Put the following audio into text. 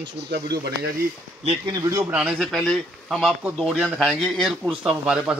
Suit का video बनेगा जी, लेकिन वीडियो बनाने से पहले हम आपको दो डिजाइन दिखाएंगे। Air cool stuff हमारे पास।